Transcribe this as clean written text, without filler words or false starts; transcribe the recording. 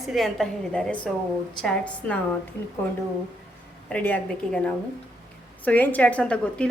ಇದೆ ಅಂತ ಹೇಳಿದ್ದಾರೆ. ಸೊ ಚಾಟ್ಸ್ನ ತಿನ್ಕೊಂಡು ರೆಡಿ ಆಗಬೇಕೀಗ ನಾವು. ಸೊ ಏನು ಚಾಟ್ಸ್ ಅಂತ ಗೊತ್ತಿಲ್ಲ.